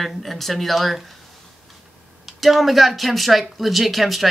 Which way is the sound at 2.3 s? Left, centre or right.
Centre.